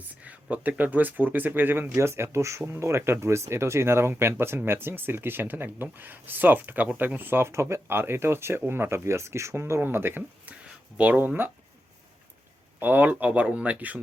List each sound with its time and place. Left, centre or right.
0.5 s speech: right
2.0 s speech: right
7.4 s speech: right
10.9 s speech: right
12.8 s speech: right